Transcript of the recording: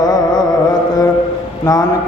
Nanak.